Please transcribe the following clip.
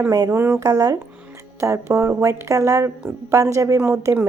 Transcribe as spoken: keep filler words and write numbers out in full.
Maroon colour, তারপর white colour পাঞ্জাবির মধ্যে।